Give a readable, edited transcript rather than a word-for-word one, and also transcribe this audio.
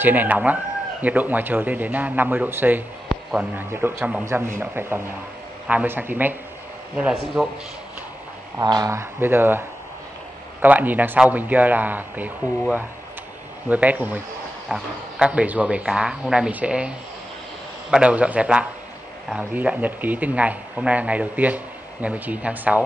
Trên này nóng lắm, nhiệt độ ngoài trời lên đến 50 độ C, còn nhiệt độ trong bóng râm thì nó phải tầm 20 cm, rất là dữ dội. Bây giờ các bạn nhìn đằng sau mình kia là cái khu nuôi pet của mình, các bể rùa, bể cá. Hôm nay mình sẽ bắt đầu dọn dẹp lại, ghi lại nhật ký từng ngày. Hôm nay là ngày đầu tiên, ngày 19 tháng 6.